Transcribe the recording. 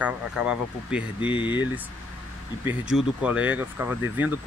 Acabava por perder eles e perdi o do colega, ficava devendo.